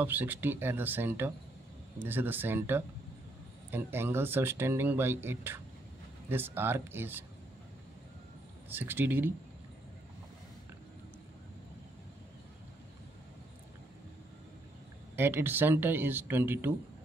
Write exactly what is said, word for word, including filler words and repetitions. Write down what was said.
Of sixty at the center. This is the center, and angle subtending by it, this arc is sixty degree. At its center is twenty-two.